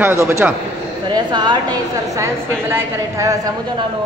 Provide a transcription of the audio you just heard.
ٺاهيو اٿو ٻچا؟ سر اسان آرٽ ۽ سر سائنس کي ملائي ڪري ٺاهيو آهي. سر منهنجو نالو.